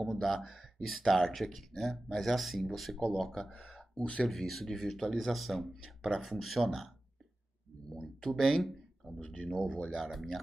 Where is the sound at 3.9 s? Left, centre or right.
Left.